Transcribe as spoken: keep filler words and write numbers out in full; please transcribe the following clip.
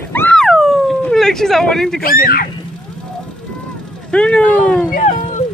Oh, look, she's not wanting to go again. Oh no.